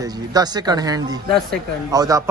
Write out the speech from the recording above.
جی، دا سیکنډ هینډ دی. دا سیکنډ. او دا.